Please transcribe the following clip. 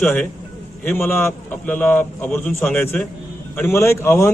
आहे, हे मला आपल्याला आवर्जून सांगायचंय आणि मला एक आव्हान.